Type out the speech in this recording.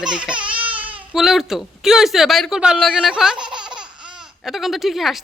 দেখা কোলে উঠতো। কি হয়েছে? বাইরের কোল ভালো লাগে না এখন? এতক্ষণ তো ঠিকই হাসতে।